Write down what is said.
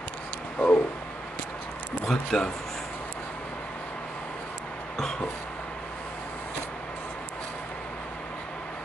Oh. What the f... Oh.